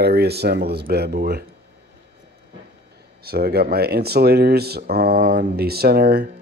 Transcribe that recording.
I reassemble this bad boy. So I got my insulators on the center.